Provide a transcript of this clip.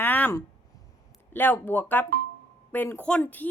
าม แล้วบวกกับเป็นคนที่